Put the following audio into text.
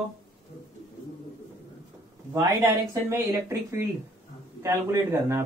Y direction में electric field calculate करना है।